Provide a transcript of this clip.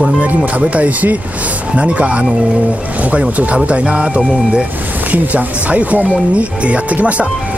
好み焼きも食べたいし、何か他にもちょっと食べたいなと思うんで、金ちゃん再訪問にやってきました。